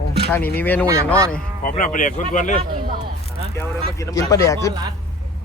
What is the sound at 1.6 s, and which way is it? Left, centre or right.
Speech, left.